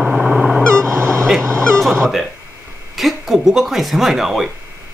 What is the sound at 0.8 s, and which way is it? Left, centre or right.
Goose, right.